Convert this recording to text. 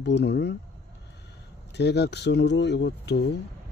부분을 대각선으로 이것도.